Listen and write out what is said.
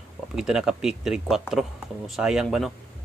Wa pa kita naka-pick diri 4. So sayang ba, no?